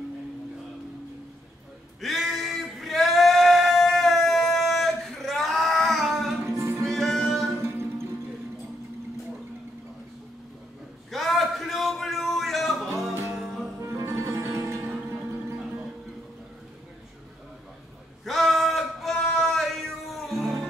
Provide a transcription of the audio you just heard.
И прекрасные, как люблю я вас, как пою.